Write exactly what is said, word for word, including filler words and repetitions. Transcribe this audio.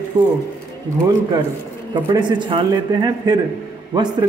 को घोल कर कपड़े से छान लेते हैं। फिर वस्त्र।